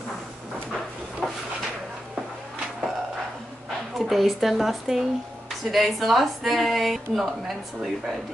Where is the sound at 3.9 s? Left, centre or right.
Centre.